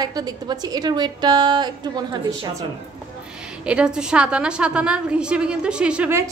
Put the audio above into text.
একটা দেখতে পাচ্ছি, এটার ওয়েটটা একটু মনে হয় বেশি আছে। এটা হচ্ছে 7 আনা। 7 আনার হিসেবে কিন্তু সেই হিসেবে।